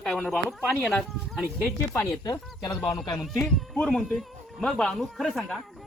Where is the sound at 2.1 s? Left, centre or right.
Left.